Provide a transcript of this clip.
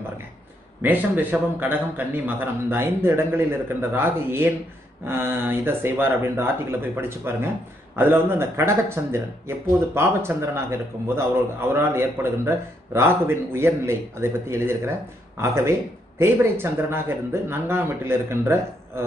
பாருங்க. மேஷம், ரிஷபம், கடகம், கன்னி, மகரம் இந்த 5 இடங்களில் இருக்கின்ற ராகு ஏன் இதை செய்வார் அப்படின்ற ஆர்டிக்கலை போய் படிச்சு பாருங்க. அதுல வந்து அந்த கடகச்சந்திரன் எப்போது பாவச்சந்திரனாக இருக்கும்போது அவரால் ஏற்படுகின்ற ராகுவின் உயர்நிலை அதை பற்றி எழுதியிருக்கிறார். ஆகவே தேய்பிறை சந்திரனாக இருந்து 4ஆம் வீட்டில் இருக்கின்ற